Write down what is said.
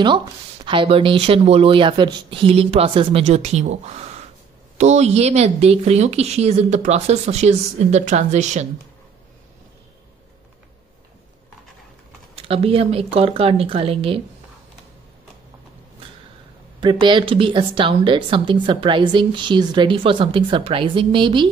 You know hibernation बोलो या फिर हीलिंग प्रोसेस में जो थी वो। तो ये मैं देख रही हूँ कि she is in the process, she is in the transition. अभी हम एक और कार्ड निकालेंगे। Prepare to be astounded, something surprising. She is ready for something surprising maybe.